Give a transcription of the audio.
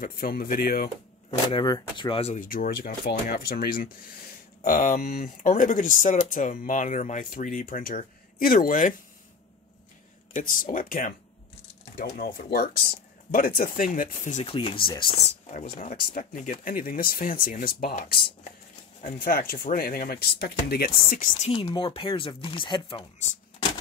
Film the video or whatever. Just realized all these drawers are kind of falling out for some reason. Or maybe I could just set it up to monitor my 3D printer. Either way, it's a webcam. Don't know if it works, but it's a thing that physically exists. I was not expecting to get anything this fancy in this box. In fact, if for anything, I'm expecting to get 16 more pairs of these headphones.